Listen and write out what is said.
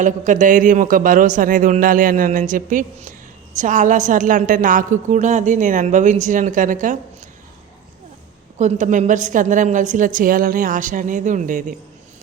వాళ్ళకు ఒక ధైర్యం, ఒక భరోసా అనేది ఉండాలి అని చెప్పి చాలాసార్లు, అంటే నాకు కూడా అది నేను అనుభవించినాను కనుక కొంత మెంబర్స్కి అందరం కలిసి ఇలా చేయాలనే ఆశ అనేది ఉండేది.